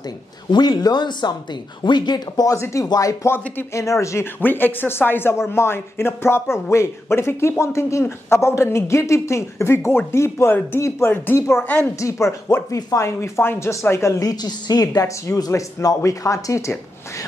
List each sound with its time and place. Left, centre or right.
0.5 s speech: left
2.5 s speech: left
4.4 s speech: left
11.6 s a woman's voice: left
12.0 s speech: left
14.3 s speech: left